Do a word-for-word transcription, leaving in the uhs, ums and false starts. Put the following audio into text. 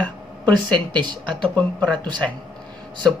Percentage ataupun peratusan.